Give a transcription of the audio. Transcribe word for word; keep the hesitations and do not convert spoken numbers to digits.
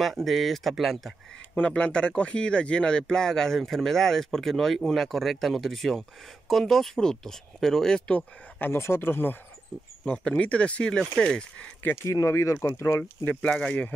De esta planta. Una planta recogida, llena de plagas, de enfermedades, porque no hay una correcta nutrición. Con dos frutos, pero esto a nosotros nos, nos permite decirle a ustedes que aquí no ha habido el control de plaga y enfermedades.